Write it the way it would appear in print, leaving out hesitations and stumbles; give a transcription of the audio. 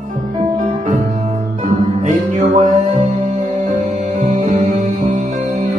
In your way.